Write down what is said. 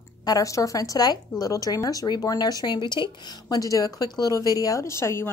At our storefront today, Little Dreamerz Reborn Nursery and Boutique. Wanted to do a quick little video to show you one